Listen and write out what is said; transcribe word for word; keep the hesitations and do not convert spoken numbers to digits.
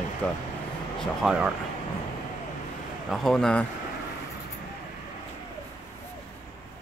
一个小花园，嗯，然后呢。